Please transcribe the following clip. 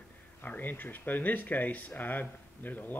our interest. But in this case, there's a lot.